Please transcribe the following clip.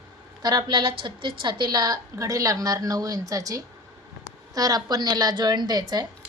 तर आपल्याला 36 छातीला घडी लागणार 9 इंचाची. तर आपण याला जॉईंट द्यायचा आहे.